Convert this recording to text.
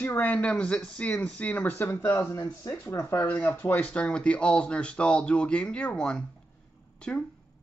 Randoms at CNC number 7006. We're going to fire everything off twice, starting with the Alzner Staal dual game gear. 1, 2.